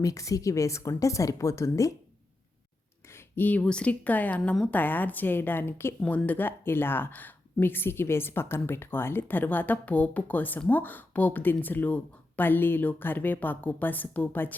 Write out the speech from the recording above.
మిక్సీకి వేసుకుంటే సరిపోతుంది. ఈ ఉసిరికాయ అన్నము తయారు చేయడానికి ముందుగా ఇలా మిక్సీకి వేసి పక్కన పెట్టుకోవాలి. తరువాత పోపు కోసము పోపు దినుసులు, పల్లీలు, కరివేపాకు, పసుపు, పచ్చి.